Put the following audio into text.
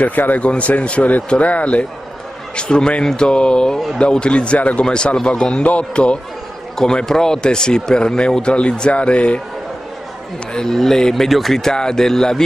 Cercare consenso elettorale, strumento da utilizzare come salvacondotto, come protesi per neutralizzare le mediocrità della vita.